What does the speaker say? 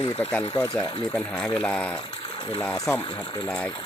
มีประกันก็จะมีปัญหาเวลาซ่อมนะครับ เวลา